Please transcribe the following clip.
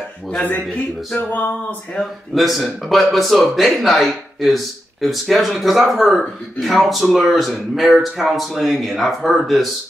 Does it keep the walls healthy? Listen, but so if date night is, if scheduling, because I've heard counselors and marriage counseling, and I've heard this.